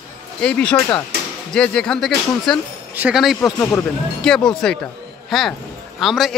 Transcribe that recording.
এই বিষয়টা যে যেখান থেকে শুনছেন সেখানেই প্রশ্ন করবেন, কে বলছে এটা? হ্যাঁ, আমরা।